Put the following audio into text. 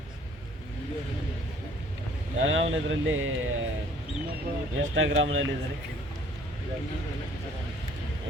ಯಾವ್ಯಾವ ಇದರಲ್ಲಿ ಇನ್ಸ್ಟಾಗ್ರಾಮ್ನಲ್ಲಿ ಇದ್ದಾರೆ.